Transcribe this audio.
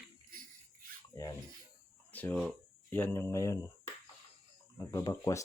Yan. So, yan yung ngayon. Magbabakwas.